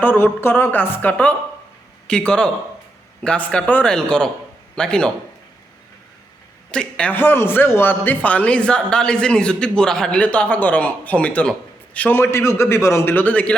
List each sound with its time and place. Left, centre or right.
0.0 s a man's voice: left; by 5.1 s centre
6.7 s speech: centre
7.1 s a man's voice: left